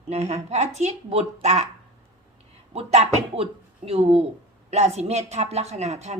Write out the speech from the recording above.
นะคะพระอาทิตย์บุตตะ บุตตะเป็นอุดอยู่ราศีเมษทับลัคนาท่าน